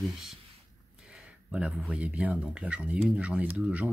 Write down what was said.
Voilà, vous voyez bien, donc là j'en ai une, j'en ai deux, j'en